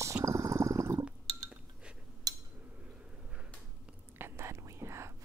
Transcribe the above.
And then we have.